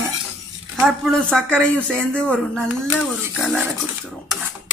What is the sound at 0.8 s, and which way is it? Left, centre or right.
Speech, centre.